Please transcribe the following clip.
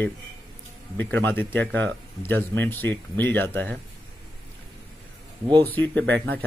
विक्रमादित्य का judgement seat मिल जाता है। वो उस सीट पे बैठना।